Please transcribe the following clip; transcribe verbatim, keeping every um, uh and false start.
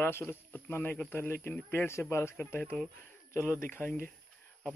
बारिश उतना नहीं करता है, लेकिन पेड़ से बारिश करता है। तो चलो दिखाएंगे। आप।